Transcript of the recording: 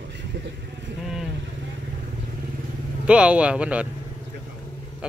ตัวเอาอ่ะวันดอน